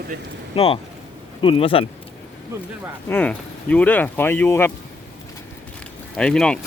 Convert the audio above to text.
เนาะ รุ่นว่าสั่น รุ่นจังหวะ เออ อยู่เด้อ ขอให้อยู่ครับ ไปพี่น้อง